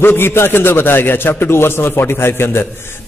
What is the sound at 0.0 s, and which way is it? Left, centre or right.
Mantra, left.